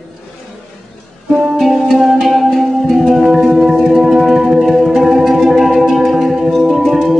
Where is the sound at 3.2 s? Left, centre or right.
Centre.